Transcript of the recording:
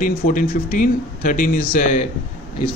14, 15, 13 is